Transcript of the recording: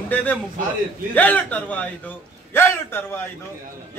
ఉండేదే ముగ్గురు. 7 65, 7 65.